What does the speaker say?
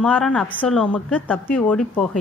குமாரன் அப்சலோமுக்குத் தப்பி ஓடிப்போக.